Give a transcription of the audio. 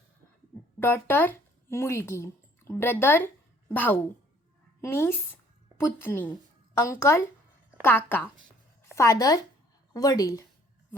Daughter मुलगी, brother भाऊ, नीस पुतणी, अंकल काका, फादर वडील.